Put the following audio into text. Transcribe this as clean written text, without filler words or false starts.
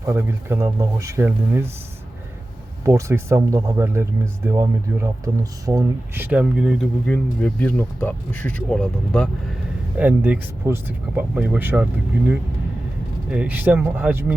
Parabil kanalına hoş geldiniz. Borsa İstanbul'dan haberlerimiz devam ediyor. Haftanın son işlem günüydü bugün ve 1.63 oranında endeks pozitif kapatmayı başardı günü. İşlem hacmi.